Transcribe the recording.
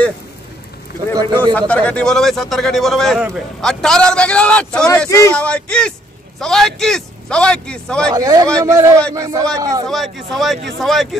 70 गड्डी बोलो भाई, 70 गड्डी बोलो भाई। 18 रुपए किलो, 21.25, 21.25, 21.25, 21.25, 21.25, 21.25, 21.25, 21.25, 21.25।